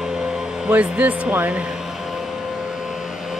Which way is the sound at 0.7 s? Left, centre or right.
Right.